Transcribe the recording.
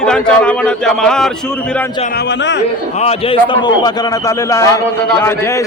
शहीदांच्या नावानं, त्या महार शूरवीरांच्या नावानं हा जयस्तंभ उभा करण्यात आलेला आहे. या जय.